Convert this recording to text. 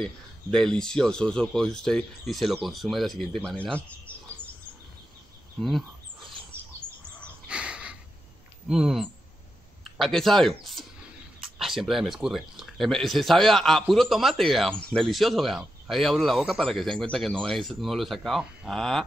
Delicioso, eso coge usted y se lo consume de la siguiente manera. ¿A qué sabe? Ah, siempre me escurre. Se sabe a puro tomate, vean. Delicioso, vean. Ahí abro la boca para que se den cuenta que no lo he sacado. Ah.